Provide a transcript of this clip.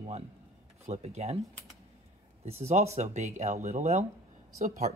One. Flip again. This is also big L, little l, so part.